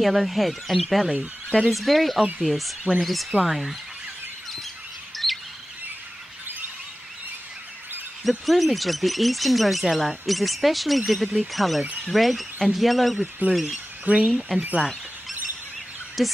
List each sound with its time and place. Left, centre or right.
0.0 s speech: centre
5.1 s bird vocalization: centre
8.2 s speech: centre
14.1 s speech: right
16.2 s speech: centre